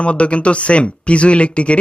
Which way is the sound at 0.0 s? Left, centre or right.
Left.